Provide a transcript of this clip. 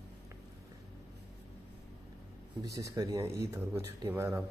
विशेष गरी यहाँ ईदहरूको छुट्टीमा र।